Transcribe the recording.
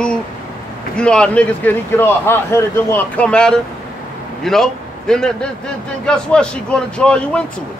You know how niggas get, he get all hot-headed, then want to come at her, you know? Then guess what? She gonna draw you into it.